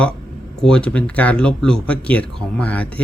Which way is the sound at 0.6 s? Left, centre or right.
Centre.